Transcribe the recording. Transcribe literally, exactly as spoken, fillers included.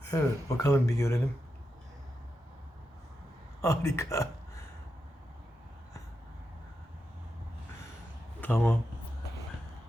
Evet, bakalım bir görelim. Harika. Tamam.